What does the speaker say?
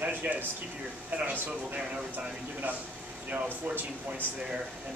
How did you guys keep your head on a swivel there in overtime? You're giving up, 14 points there, and